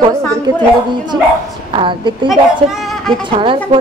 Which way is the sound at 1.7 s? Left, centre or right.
Centre.